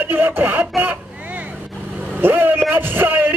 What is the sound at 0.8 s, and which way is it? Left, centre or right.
Vehicle, right.